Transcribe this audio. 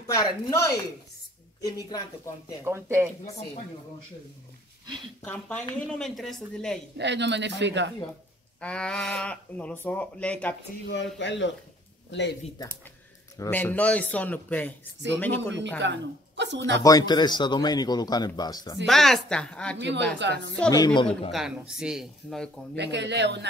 Noi emigranti con te. Con te. Sì. Campagna, io non mi interessa di lei. Lei non me ne frega. Ah, non lo so, lei è cattiva, quello, lei è vita. Ma noi sono per Domenico Lucano. A voi interessa Domenico Lucano e basta. Sì. Basta, altro basta. Mimmo Lucano. Solo Mimmo Lucano. Sì, noi con Mimmo Lucano. Perché lei è una